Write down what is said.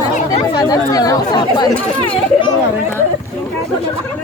Usapan.